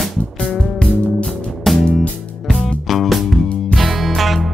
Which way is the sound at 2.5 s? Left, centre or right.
Centre.